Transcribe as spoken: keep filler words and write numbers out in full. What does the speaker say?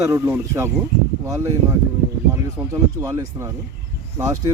రోడ్లో ఉంది షాపు. వాళ్ళే నాకు నాలుగైదు సంవత్సరాల నుంచి వాళ్ళే ఇస్తున్నారు. Last year.